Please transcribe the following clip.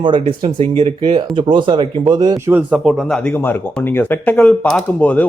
Distance இங்க இருக்கு, கொஞ்சம் க்ளோஸா வைக்கும்போது விஷுவல் சப்போர்ட் வந்து அதிகமா இருக்கும். நீங்க ஸ்பெக்டக்கல் பார்க்கும்போது.